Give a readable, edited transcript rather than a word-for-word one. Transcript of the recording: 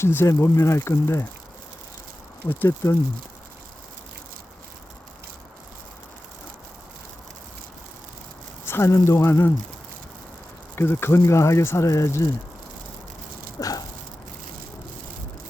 신세 못 면할 건데 어쨌든 사는 동안은 그래도 건강하게 살아야지.